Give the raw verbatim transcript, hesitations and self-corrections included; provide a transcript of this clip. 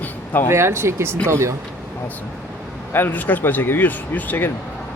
Tamam. Real şey kesinti alıyor. Alsın. En ucuz kaç para çekelim? yüz. yüz çekelim.